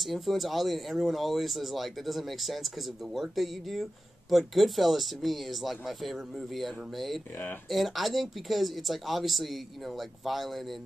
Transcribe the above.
Influence, oddly, and everyone always is like, that doesn't make sense because of the work that you do. But Goodfellas to me is like my favorite movie ever made. Yeah. And I think because it's like obviously, you know, like violent.